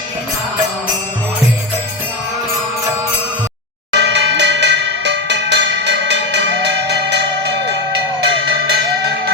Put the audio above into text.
(no speech)